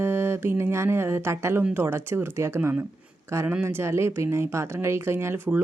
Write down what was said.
പിന്നെ ഞാൻ തട്ടെല്ലാം ഒന്ന് തുടച്ച് വൃത്തിയാക്കുന്നതാണ്. കാരണം എന്ന് വെച്ചാൽ പിന്നെ ഈ പാത്രം കഴുകി കഴിഞ്ഞാൽ ഫുള്ള്.